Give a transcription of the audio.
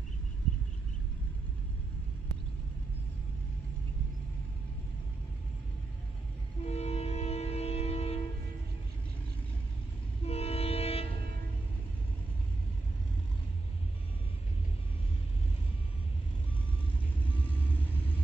(no speech)